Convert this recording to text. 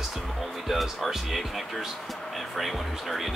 System only does RCA connectors, and for anyone who's nerdy enough